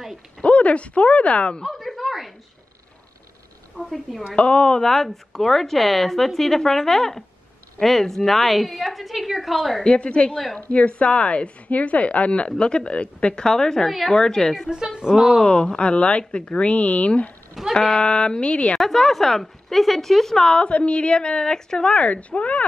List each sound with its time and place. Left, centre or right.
0.4 s speech: left
1.7 s a sound: centre
4.4 s speech: left
4.8 s a woman's voice: centre
9.8 s speech: left
13.8 s a woman's voice: centre
14.1 s a woman's voice: centre
15.0 s speech: centre
15.4 s speech: left
17.6 s speech: centre
17.9 s speech: left
18.8 s speech: centre; by 22.6 s left